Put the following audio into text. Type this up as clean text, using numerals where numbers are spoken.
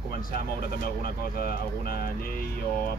Començar a moure també alguna cosa, alguna llei o a